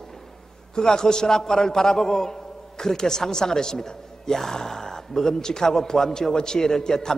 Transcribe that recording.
그가 그 선악과를 바라보고 그렇게 상상을 했습니다. 야, 먹음직하고 보암직하고 지혜롭게.